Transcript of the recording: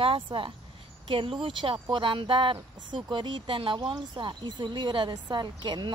Casa que lucha por andar su corita en la bolsa y su libra de sal que no.